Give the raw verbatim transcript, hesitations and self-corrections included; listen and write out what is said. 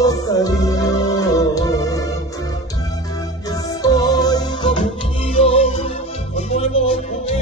Cariño. Y estoy como un niño con nuevo juguete.